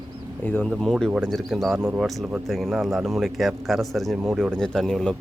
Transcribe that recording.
இது வந்து மூடி உடஞ்சிருக்கு. இந்த 600 வாட்ஸில் பார்த்தீங்கன்னா அந்த அலுமினிய கேப் கரை சரிஞ்சு மூடி உடஞ்சி தண்ணி உள்ளே.